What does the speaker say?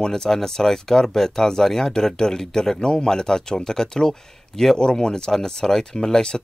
ነጻነት ሰራዊት ጋር በታንዛኒያ ድርድር ሊደረግ ነው ማለታቸውን ተከትሎ የኦሮሞ ነጻነት ሰራዊት ምላሽ ሰጥቷል።